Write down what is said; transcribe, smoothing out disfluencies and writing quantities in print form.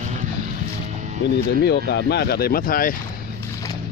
มื้อนี้ได้มีโอกาสมากก็ได้มาถ่าย